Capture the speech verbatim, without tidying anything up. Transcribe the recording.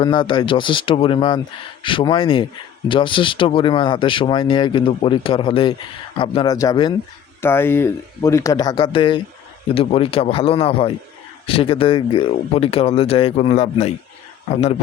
না। তাই যথেষ্ট পরিমাণ সময় নিয়ে, যথেষ্ট পরিমাণ হাতে সময় নিয়ে কিন্তু পরীক্ষার হলে আপনারা যাবেন। তাই পরীক্ষা ঢাকাতে যদি পরীক্ষা ভালো না হয়, সেক্ষেত্রে পরীক্ষার হলে যেয়ে কোনো লাভ নাই আপনার।